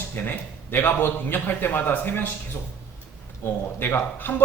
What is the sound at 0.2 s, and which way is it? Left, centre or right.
Speech, left.